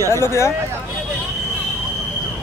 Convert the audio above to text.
Hello भैया।